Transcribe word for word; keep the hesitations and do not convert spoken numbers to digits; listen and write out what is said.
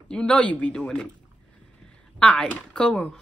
You know you be doing it. Alright, come on.